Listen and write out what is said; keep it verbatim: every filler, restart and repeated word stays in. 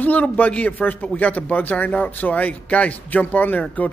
Was a little buggy at first, but we got the bugs ironed out. So I, guys, jump on there, go.